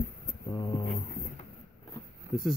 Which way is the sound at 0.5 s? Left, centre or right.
Centre.